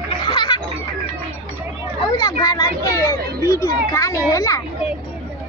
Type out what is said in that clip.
घर के वीडियो दिखाने है ना।